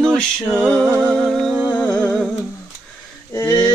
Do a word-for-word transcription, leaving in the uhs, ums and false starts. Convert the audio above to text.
No chão.